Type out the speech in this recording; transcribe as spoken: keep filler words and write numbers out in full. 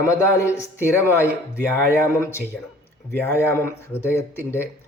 റമദാനിൽ സ്ഥിരമായി വ്യായാമം ചെയ്യണം. വ്യായാമം ഹൃദയത്തിന്റെ.